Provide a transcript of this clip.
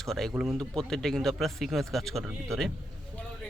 করা। এগুলো কিন্তু প্রত্যেকটা কিন্তু আপনার সিকোয়েন্স কাজ করার ভিতরে।